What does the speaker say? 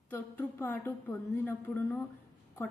తొట్రుపాటు పొందినప్పుడును.